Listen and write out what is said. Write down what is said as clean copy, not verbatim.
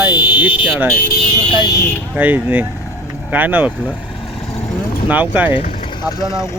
हीच शाळा आहे? काहीच नाही. काहीच नाही. काय नाव आपलं? नाव काय आहे? आपलं नाव?